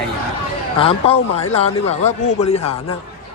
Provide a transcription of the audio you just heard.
ถามเป้าหมายรามดีกว่าว่าผู้บริหารนะ